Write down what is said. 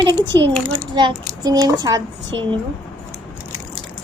এটাকে ছিঁড়ে নেবো, চিনি আমি স্বাদ ছিঁড়ে নেবো।